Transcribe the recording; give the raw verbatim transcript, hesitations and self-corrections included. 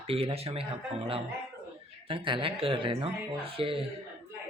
ปีแล้วใช่ไหมครับของเรา ตั้งแต่แรกเกิดเลยเนาะโอเค เหมือนไหล